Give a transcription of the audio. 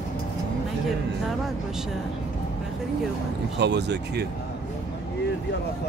نه، گرونتر باید باشه. نه، خیلی گرون. این کاوازاکیه.